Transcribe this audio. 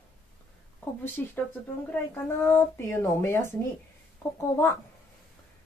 拳一つ分ぐらいかなっていうのを目安に、ここは。